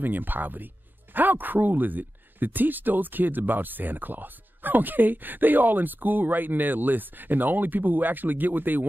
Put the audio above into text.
In poverty. How cruel is it to teach those kids about Santa Claus? Okay? They all in school writing their lists, and the only people who actually get what they